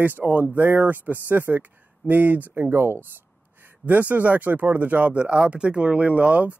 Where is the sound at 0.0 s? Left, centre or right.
Right.